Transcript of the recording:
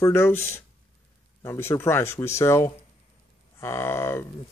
For those, don't be surprised. We sell.